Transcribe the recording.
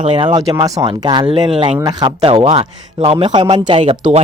เลยนะ เราจะมาสอนการเล่น rank นะครับ แต่ว่าเราไม่ค่อยมั่นใจกับตัว